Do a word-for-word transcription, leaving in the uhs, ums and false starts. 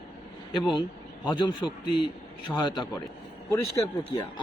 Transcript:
এবং হজম শক্তি সহায়তা করে। পরিষ্কার প্রক্রিয়া।